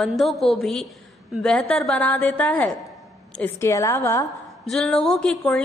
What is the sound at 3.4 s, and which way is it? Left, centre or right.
Speech, centre.